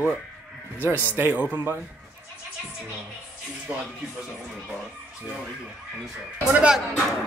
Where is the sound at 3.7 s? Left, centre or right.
Centre.